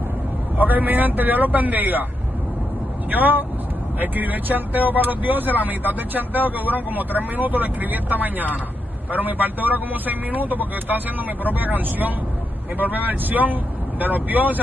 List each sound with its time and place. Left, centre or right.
0.6 s speech: right
3.1 s speech: right